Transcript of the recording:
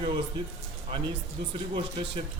व्यवस्थित. आणि दुसरी गोष्ट.